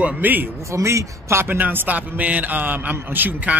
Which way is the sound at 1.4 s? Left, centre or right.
Right.